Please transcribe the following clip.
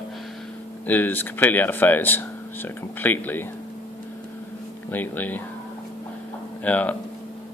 Is completely out of phase. So completely out.